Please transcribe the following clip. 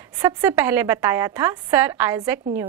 सबसे पहले बताया था सर आइजैक न्यूटन।